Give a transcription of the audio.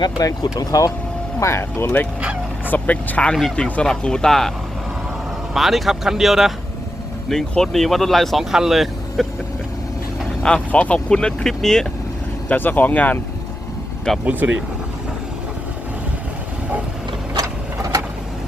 งัดแรงขุดของเขาแม่ตัวเล็ก สเปคช้างจริงๆสำหรับคูโบต้า ป๋านี่ขับคันเดียวนะ หนึ่งคนนี่ว่ารถไลสองคันเลย ขอขอบคุณนะคลิปนี้ จากเจ้าของงาน กับบุญสิริ